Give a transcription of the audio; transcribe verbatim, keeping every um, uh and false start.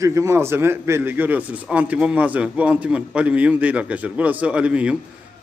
Çünkü malzeme belli, görüyorsunuz. Antimon malzeme. Bu antimon, alüminyum değil arkadaşlar. Burası alüminyum.